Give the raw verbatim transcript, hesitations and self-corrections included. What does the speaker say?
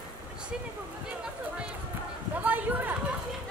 Почти не Давай, Юра!